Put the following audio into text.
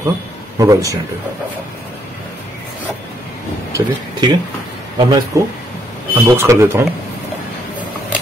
Mobile stand है। चलिए ठीक है, अब मैं इसको अनबॉक्स कर देता हूँ।